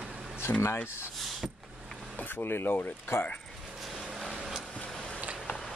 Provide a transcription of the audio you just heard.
It's a nice, fully loaded car.